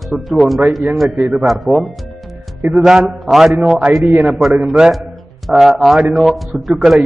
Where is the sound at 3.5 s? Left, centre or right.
Centre.